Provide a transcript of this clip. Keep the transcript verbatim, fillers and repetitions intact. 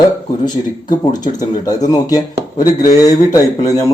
കുരു ശരിക്ക് പൊടിച്ചെടുത്തിട്ടുണ്ട് കേട്ടോ. ഇത് നോക്കിയാൽ ഒരു ഗ്രേവി ടൈപ്പിൽ നമ്മൾ.